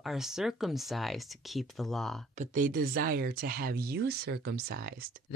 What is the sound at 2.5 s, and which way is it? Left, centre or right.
Speech, right.